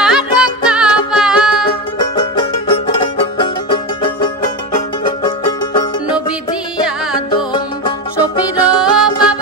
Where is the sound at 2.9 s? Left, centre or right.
Centre.